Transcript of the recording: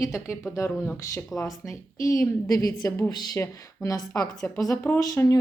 І такий подарунок ще класний. І дивіться, був ще у нас акція по запрошенню.